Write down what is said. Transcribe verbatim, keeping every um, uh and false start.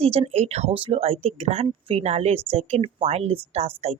Season eight house లో అయితే grand finale second finalist task అయితే.